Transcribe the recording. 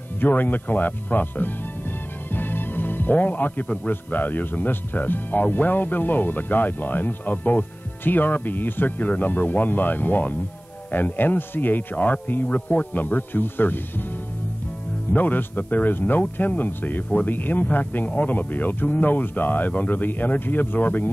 During the collapse process. All occupant risk values in this test are well below the guidelines of both TRB Circular Number 191 and NCHRP Report Number 230. Notice that there is no tendency for the impacting automobile to nosedive under the energy-absorbing